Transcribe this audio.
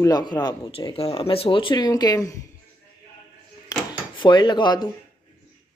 चूल्हा ख़राब हो जाएगा। मैं सोच रही हूँ कि फॉइल लगा दूँ।